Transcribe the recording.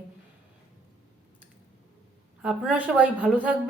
আপনারা সবাই ভালো থাকবেন।